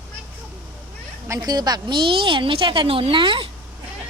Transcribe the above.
มันคือบักมี่มันไม่ใช่ขนุนนะ